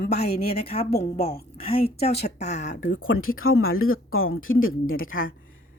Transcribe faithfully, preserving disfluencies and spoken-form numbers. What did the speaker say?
ใบเนี่ยนะคะบ่งบอกให้เจ้าชะตาหรือคนที่เข้ามาเลือกกองที่หนึ่งเนี่ยนะคะ